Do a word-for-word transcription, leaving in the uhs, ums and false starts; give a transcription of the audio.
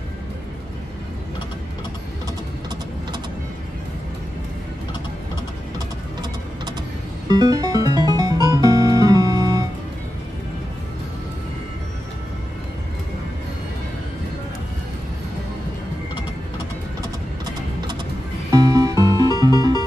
(no speech)